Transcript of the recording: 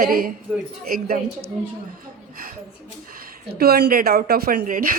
भारी आहे एकदम. 200 out of 100.